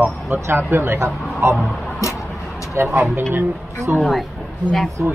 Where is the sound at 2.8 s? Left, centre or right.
Right.